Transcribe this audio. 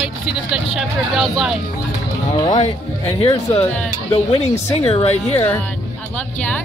Wait to see this next chapter of y'all's life. All right, and here's the winning singer right here. I love Jack.